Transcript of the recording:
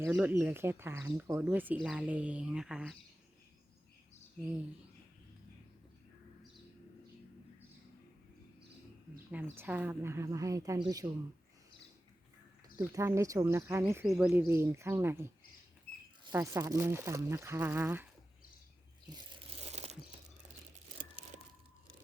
ลดเหลือแค่ฐานก่อด้วยศิลาแรงนะคะ นี่ นำชาบนะคะมาให้ท่านผู้ชม ทุกท่านได้ชมนะคะ นี่คือบริเวณข้างใน ปราสาทเมืองต่ำนะคะ